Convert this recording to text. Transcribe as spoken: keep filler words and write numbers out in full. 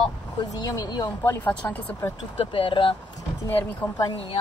Così io, mi, io un po' li faccio anche soprattutto per tenermi compagnia.